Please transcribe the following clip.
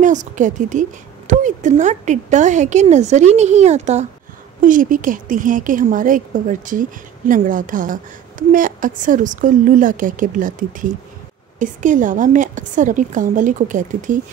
मैं उसको कहती थी, तू इतना टिड्डा है कि नज़र ही नहीं आता। वो ये भी कहती हैं कि हमारा एक बावर्ची लंगड़ा था, तो मैं अक्सर उसको लूला कह के बुलाती थी। इसके अलावा मैं अक्सर अपनी काम वाली को कहती थी।